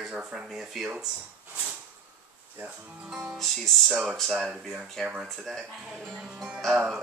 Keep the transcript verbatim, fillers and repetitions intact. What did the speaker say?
Here's our friend Mia Fields. Yeah. She's so excited to be on camera today. I hate being on camera. Um,